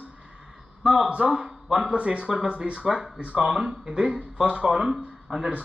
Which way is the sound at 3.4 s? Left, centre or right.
Centre.